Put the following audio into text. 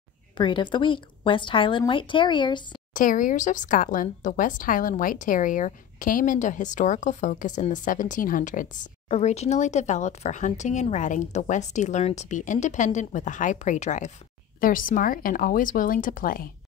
Breed of the Week, West Highland White Terriers. Terriers of Scotland, the West Highland White Terrier came into historical focus in the 1700s. Originally developed for hunting and ratting, the Westie learned to be independent with a high prey drive. They're smart and always willing to play.